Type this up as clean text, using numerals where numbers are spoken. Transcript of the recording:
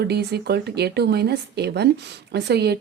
D is equal to a2 minus a1. So a.